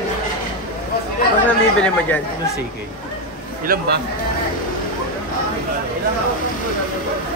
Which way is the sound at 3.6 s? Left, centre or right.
Right.